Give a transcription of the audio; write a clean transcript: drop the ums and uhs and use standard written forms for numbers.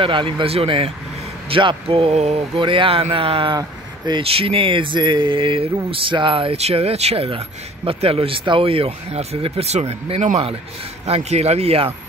Era l'invasione giappo-coreana, cinese, russa, eccetera eccetera. Battello ci stavo io e altre tre persone, meno male. Anche la via.